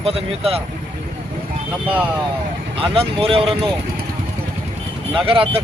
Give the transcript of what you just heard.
ಹಬ್ಬದ ನಿಮಿತ್ತ ನಮ್ಮ ಆನಂದ್ ಮೋರೆ ಅವರನ್ನು ನಗರ ಅಧ್ಯಕ್ಷ.